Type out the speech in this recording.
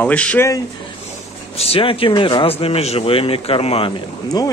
Малышей всякими разными живыми кормами. Ну.